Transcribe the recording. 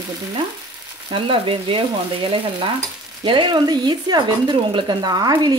பார்த்திங்கன்னா நல்லா வேகும் அந்த இலைகள்லாம். இலைகள் வந்து ஈஸியாக வெந்துடும் உங்களுக்கு. அந்த ஆவிலேயே.